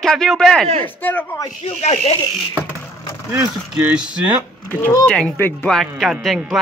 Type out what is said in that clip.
Have you been? Instead of my shoe, God dang it. It's okay, Simp. Get your dang big black, goddamn black.